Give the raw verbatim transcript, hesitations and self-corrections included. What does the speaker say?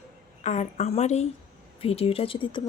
আর আমার এই ভিডিওটা যদি তোমার।